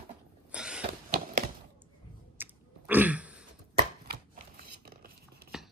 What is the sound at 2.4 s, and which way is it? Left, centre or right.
Chewing, centre.